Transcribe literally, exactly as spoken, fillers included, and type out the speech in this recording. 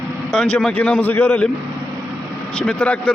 Önce makinamızı görelim. Şimdi traktör.